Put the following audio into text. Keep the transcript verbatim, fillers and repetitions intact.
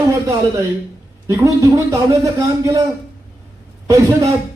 उघडता आलं नाही. इकडून तिकडून धावण्याचं काम केलं, पैसे.